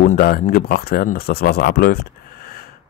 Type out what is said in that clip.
Da hingebracht werden, dass das Wasser abläuft.